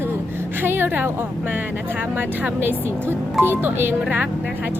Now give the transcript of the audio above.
ให้เราออกมานะคะมาทำในสิ่งที่ตัวเองรักนะคะ